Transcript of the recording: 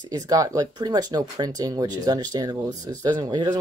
It's got like pretty much no printing, which is understandable. He doesn't.